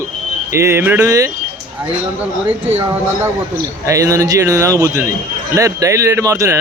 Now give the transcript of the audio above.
ఏం రేటు ఉంది? 500 గురించి 700 దాకా పోతుంది. 500 నుంచి 700 దాకా పోతుంది. అంటే డైలీ రేటు మారుతున్నాయి.